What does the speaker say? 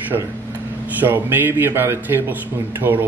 Sugar. So maybe about a tablespoon total.